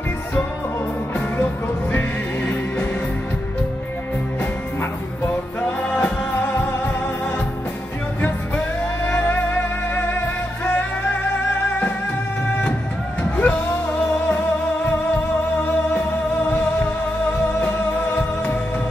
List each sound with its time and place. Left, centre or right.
1.4 s music: left
5.6 s music: left
8.2 s music: left
13.2 s music: left
18.1 s music: left